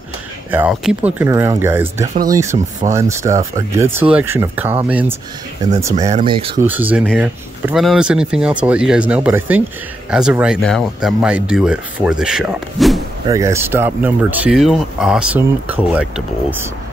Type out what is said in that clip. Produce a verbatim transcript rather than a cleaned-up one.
Yeah, I'll keep looking around, guys. Definitely some fun stuff. A good selection of commons and then some anime exclusives in here. But if I notice anything else, I'll let you guys know. But I think as of right now, that might do it for this shop. All right, guys, stop number two, Awesome Collectibles.